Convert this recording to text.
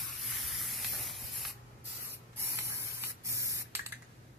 (no speech)